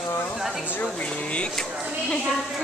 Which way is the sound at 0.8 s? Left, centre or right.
Left.